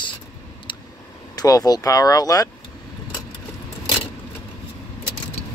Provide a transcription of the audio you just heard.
12-volt power outlet.